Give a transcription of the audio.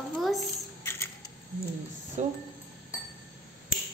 Ovos. Isso.